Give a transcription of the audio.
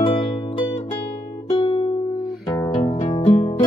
(no speech)